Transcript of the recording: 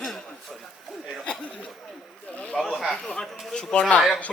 Suparna.